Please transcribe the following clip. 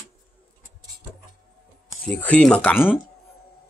Thì khi mà cắm.